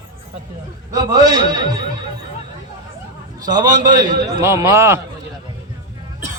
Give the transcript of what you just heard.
કે ભાઈ સાવનભાઈ. મા.